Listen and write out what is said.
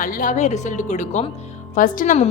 நல்லாவே ரிசல்ட் கொடுக்கும். ஃபஸ்ட்டு நம்ம